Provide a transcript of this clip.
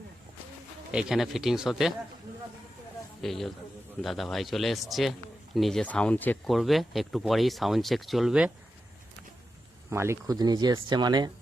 এইখানে ফিটিংস হতে। এই যে দাদা ভাই চলে এসছে, নিজে সাউন্ড চেক করবে, একটু পরেই সাউন্ড চেক চলবে। মালিক খুদ নিজে এসছে মানে।